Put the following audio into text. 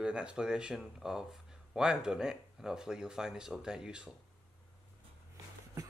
An explanation of why I've done it, and hopefully you'll find this update useful.